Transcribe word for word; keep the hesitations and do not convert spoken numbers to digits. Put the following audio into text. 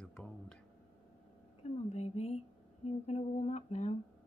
You're bold. Come on, baby. You're gonna warm up now.